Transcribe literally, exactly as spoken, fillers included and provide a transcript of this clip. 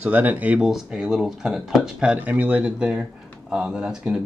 So that enables a little kind of touchpad emulated there. Uh, that's gonna